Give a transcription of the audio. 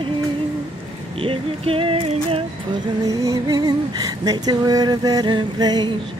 If you're caring up for the living, make the world a better place.